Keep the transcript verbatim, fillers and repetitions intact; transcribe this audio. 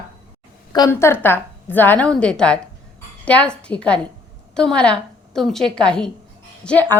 कमतरता जाणवून देतात, त्याच ठिकाणी तुम्हाला तुमचे काही जे.